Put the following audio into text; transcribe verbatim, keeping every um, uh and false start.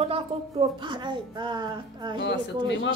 Ela contou para a, a Nossa, eu tomei uma.